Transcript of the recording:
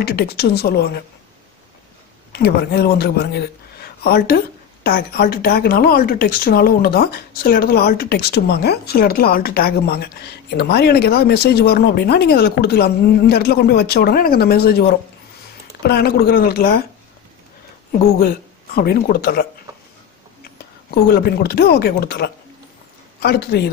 டெக்ஸ்ட்டுன்னு சொல்லுவாங்க. இங்கே பாருங்கள், இதில் வந்துருக்கு பாருங்கள், இது alt take. Alt டேக்னாலும் alt டெக்ஸ்ட்னாலும் ஒன்று தான். சில இடத்துல ஆல்ட்டு டெக்ஸ்ட்டும்பாங்க, சில இடத்துல ஆல்ட்டு டேக்கும்பாங்க. இந்த மாதிரி எனக்கு ஏதாவது மெசேஜ் வரணும் அப்படின்னா நீங்கள் அதில் கொடுத்துக்கலாம். இந்த இடத்துல கொண்டு போய் வச்ச உடனே எனக்கு அந்த மெசேஜ் வரும். இப்போ நான் என்ன கொடுக்குறேன், இந்த இடத்துல கூகுள் அப்படின்னு கொடுத்துட்றேன். கூகுள் அப்படின்னு கொடுத்துட்டு ஓகே கொடுத்துட்றேன். அடுத்தது இது.